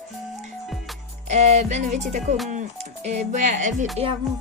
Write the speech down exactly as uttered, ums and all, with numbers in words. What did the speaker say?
E, będę, wiecie, taką, e, bo ja, e, ja.